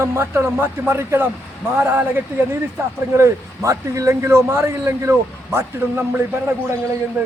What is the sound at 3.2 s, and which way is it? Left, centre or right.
A man's voice, right.